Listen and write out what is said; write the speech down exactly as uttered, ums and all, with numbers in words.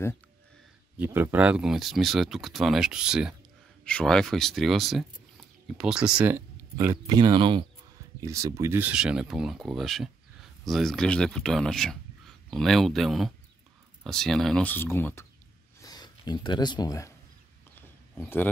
Ги преправят гумите. В смисъл е тук това нещо се шлайфа, изтрива се и после се лепи наново. Или се боядисваше, не помня какво беше, за да изглежда е по този начин. Но не е отделно, а си е на едно с гумата. Интересно бе. Интересно.